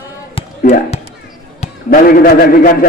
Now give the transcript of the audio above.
Ya, kembali kita saksikan.